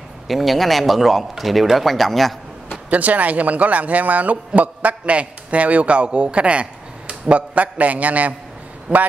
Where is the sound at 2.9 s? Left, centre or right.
Right.